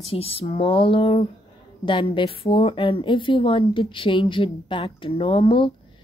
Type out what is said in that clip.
See smaller than before, and if you want to change it back to normal,